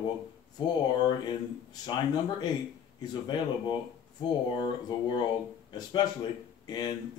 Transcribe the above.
For, in sign number 8, he's available for the world, especially in